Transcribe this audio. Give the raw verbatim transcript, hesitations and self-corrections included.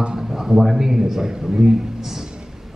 About. And what I mean is like the leads.